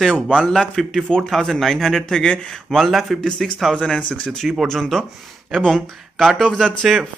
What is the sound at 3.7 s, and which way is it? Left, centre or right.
Speech, left.